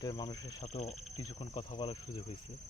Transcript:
মানুষের সাথেও কিছুক্ষণ কথা বলার সুযোগ হয়েছে।